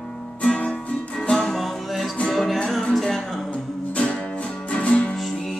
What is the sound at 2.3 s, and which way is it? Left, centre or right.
Music, centre.